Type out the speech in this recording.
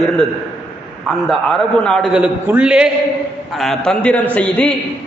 இருந்தது. அந்த அரபு நாடுகளுக்குள்ளே தந்திரம் செய்து